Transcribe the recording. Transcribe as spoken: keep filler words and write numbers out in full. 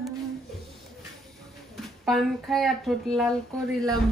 পান খাইয়া ঠোঁট লাল করিলাম।